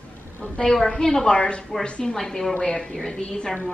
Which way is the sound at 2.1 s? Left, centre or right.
Centre.